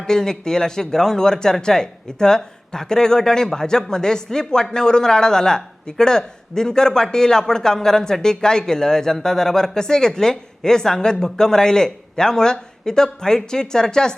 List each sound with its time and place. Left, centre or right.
0.0 s speech: centre